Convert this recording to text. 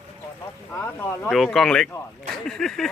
ดูกล้องเล็ก